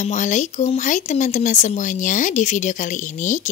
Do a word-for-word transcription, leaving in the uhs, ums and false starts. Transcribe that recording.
Assalamualaikum, hai teman-teman semuanya. Di video kali ini